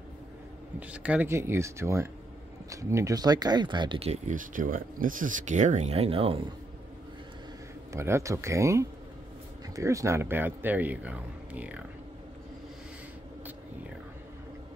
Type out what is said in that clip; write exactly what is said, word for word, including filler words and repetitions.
You just gotta get used to it. It's just like I've had to get used to it. This is scary, I know. But that's okay. Fear's not a bad... There you go. Yeah. Yeah.